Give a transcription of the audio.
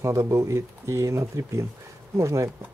Надо был и на 3 пин. Можно.